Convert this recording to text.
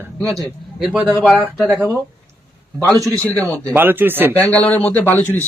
ঠিক আছে। এরপরে দেখাবো আর একটা দেখাবো বালুচুরি সিল্কের মধ্যে। বালুচুরি সিল্ক। ব্যাঙ্গালোরের মধ্যে বালুচুরি।